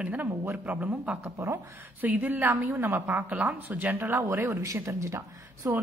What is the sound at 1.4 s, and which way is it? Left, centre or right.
A woman's voice, right.